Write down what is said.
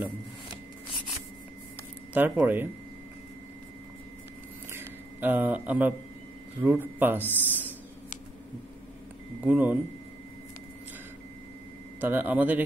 তারপরে আমরা রুট 5 গুণন, তাহলে আমাদের।